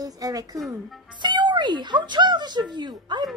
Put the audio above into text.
Is a raccoon. Sayori, how childish of you! I'm